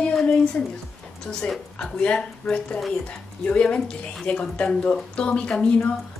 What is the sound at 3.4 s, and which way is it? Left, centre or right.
Speech, centre.